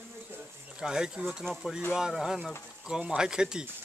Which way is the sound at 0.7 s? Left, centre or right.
Centre.